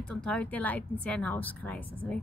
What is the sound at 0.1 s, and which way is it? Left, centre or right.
A woman's voice, centre.